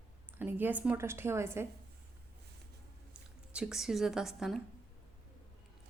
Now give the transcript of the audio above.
आणि गॅस मोठाच ठेवायचा आहे चिक्स शिजत असताना.